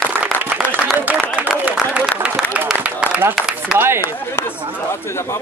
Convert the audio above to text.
Platz 2.